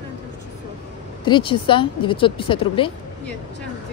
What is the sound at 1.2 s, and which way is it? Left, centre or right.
Speech, centre.